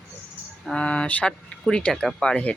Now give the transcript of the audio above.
60-20 টাকা per head.